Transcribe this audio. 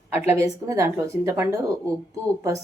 అట్లా వేసుకుని దాంట్లో చింతపండు, ఉప్పు, పసుపు.